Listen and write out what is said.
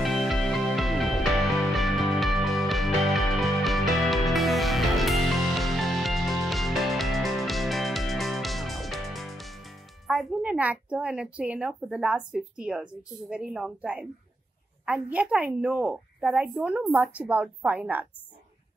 I've been an actor and a trainer for the last 50 years, which is a very long time. And yet I know that I don't know much about fine arts.